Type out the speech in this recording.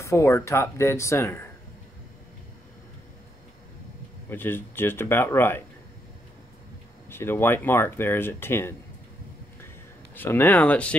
4 top dead center, which is just about right. See the white mark there is at 10. So now let's see.